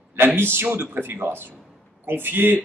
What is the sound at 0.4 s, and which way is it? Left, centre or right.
Speech, right.